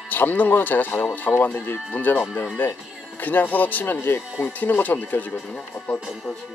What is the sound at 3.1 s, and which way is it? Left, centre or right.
A man's voice, left.